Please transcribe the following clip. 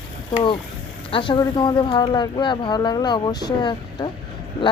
তো আশা করি তোমাদের ভালো লাগবে, আর ভালো লাগলে অবশ্যই একটা।